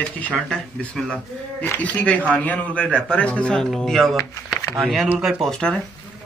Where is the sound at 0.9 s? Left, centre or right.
Centre.